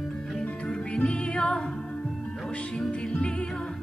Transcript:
Il turbinio, lo scintillio.